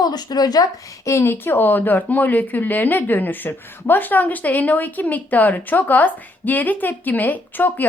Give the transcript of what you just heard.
Oluşturacak? N2O4 moleküllerine dönüşür. Başlangıçta NO2 miktarı çok az, geri tepkime çok